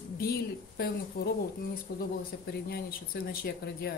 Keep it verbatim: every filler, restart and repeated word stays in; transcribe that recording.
Біль, певну хворобу. От мені сподобалося порівняння, що це наче як радіація.